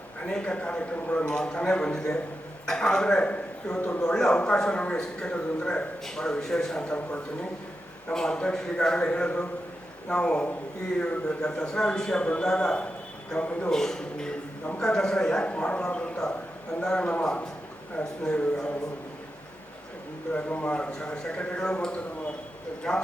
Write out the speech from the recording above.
ಅನೇಕ ಕಾರ್ಯಕ್ರಮಗಳನ್ನು ಮಾಡ್ತಾನೇ ಬಂದಿದೆ. ಆದರೆ ಇವತ್ತೊಂದು ಒಳ್ಳೆಯ ಅವಕಾಶ ನಮಗೆ ಸಿಕ್ಕಿರೋದು ಅಂದರೆ ಭಾಳ ವಿಶೇಷ ಅಂತ ಅಂದ್ಕೊಳ್ತೀನಿ. ನಮ್ಮ ಅಧ್ಯಕ್ಷರು ಈಗಾಗಲೇ ಹೇಳಿದ್ರು, ನಾವು ಈ ದಸರಾ ವಿಷಯ ಬಂದಾಗ ಇದು ಗಮಕ ದಸರಾ ಯಾಕೆ ಮಾಡಬಾರ್ದು ಅಂತ ಬಂದಾಗ ನಮ್ಮ ಸೆಕ್ರೆಟರಿಗಳು ಮತ್ತು ನಮ್ಮ.